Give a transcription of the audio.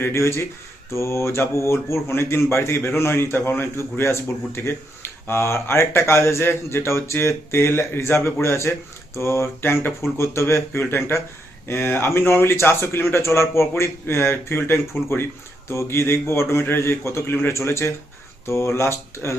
Ready হয়েছি, তো যাবো বোলপুর। অনেকদিন বাড়ি থেকে বেরোনো হয়নি, তাই ভাবলাম একটু ঘুরে আসি বোলপুর থেকে। আর আরেকটা কাজ আছে, যেটা হচ্ছে তেল রিজার্ভে পড়ে আছে, তো ট্যাঙ্কটা ফুল করতে হবে, ফিউল ট্যাঙ্কটা। আমি নর্মালি 400 কিলোমিটার চলার পরপরই fuel tank full করি। তো গিয়ে দেখবো অডোমিটারে যে কত কিলোমিটার চলেছে। তো লাস্ট।